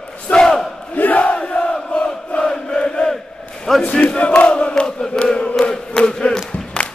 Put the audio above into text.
Staan! Ja, ja, Martijn Meling. Het schiet de ballen wat het heerlijk begint.